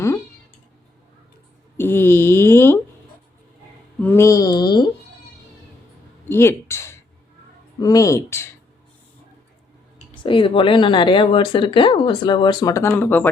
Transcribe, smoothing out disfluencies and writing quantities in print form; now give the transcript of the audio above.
E, me, it, meet. So இது போல் இன்னும் நிறையா வேர்ட்ஸ் இருக்குது. ஒரு சில வேர்ட்ஸ் மட்டும் தான் நம்ம இப்போ.